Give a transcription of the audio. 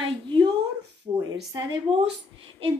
Mayor fuerza de voz.